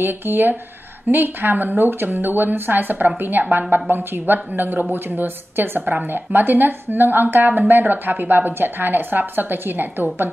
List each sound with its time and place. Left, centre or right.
0.0 s a woman's voice: right